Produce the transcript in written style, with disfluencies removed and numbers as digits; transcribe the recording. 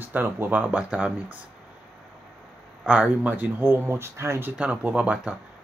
Stand up over a batter mix. Or imagine how much time she stand up over batter.